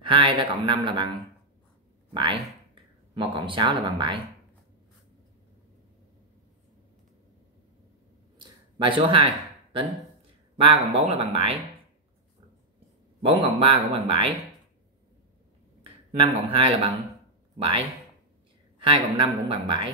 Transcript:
2 ta cộng 5 là bằng 7. 1 cộng 6 là bằng 7. Bài số 2 tính 3 cộng 4 là bằng 7. 4 cộng 3 cũng bằng 7. 5 cộng 2 là bằng 7. 2 cộng 5 cũng bằng 7.